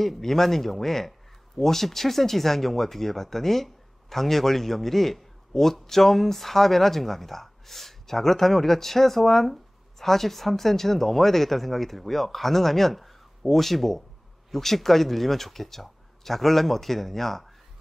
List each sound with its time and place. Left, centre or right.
0.0 s speech: centre